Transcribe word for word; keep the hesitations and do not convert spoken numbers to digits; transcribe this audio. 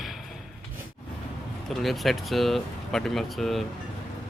तर लेफ्ट साईडचं पाठीमागचं.